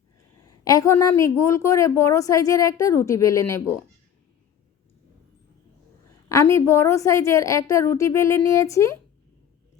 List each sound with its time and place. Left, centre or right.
0.4 s a woman's voice: centre
6.2 s a woman's voice: centre